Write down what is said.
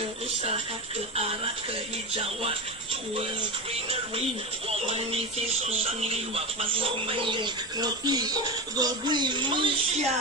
Usaha ke arah kehijauan. Towards greenery. Kopi Go Green Malaysia.